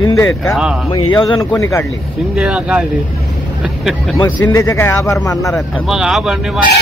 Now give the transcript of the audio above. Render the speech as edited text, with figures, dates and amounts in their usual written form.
शिंदे आहेत का? हा. मग ही योजना कोणी काढली? शिंदे काढली. मग शिंदेचे काय आभार मानणार आहेत का? मग आभार नाही.